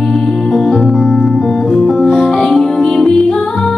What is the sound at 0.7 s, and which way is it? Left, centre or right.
Music, centre.